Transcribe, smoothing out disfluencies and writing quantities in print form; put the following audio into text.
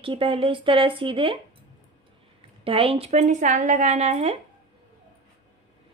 कि पहले इस तरह सीधे 2.5 इंच पर निशान लगाना है।